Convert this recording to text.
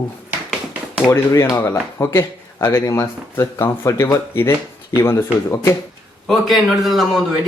ಓಡಿದ್ರು ಏನೂ ಆಗಲ್ಲ. ಓಕೆ, ಹಾಗಾಗಿ ಮಸ್ತ್ ಕಂಫರ್ಟೇಬಲ್ ಇದೆ ಈ ಒಂದು ಶೂಸ್. ಓಕೆ, ನೋಡಿದ್ರೆ ನಮ್ಮ ಒಂದು.